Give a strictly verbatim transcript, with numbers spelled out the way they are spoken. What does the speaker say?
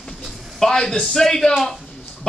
By the Seder.